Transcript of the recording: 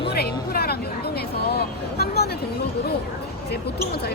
건물의 인프라랑 연동해서 한 번의 등록으로 이제 보통은 저희.